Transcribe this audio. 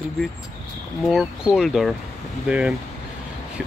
Bit more colder than.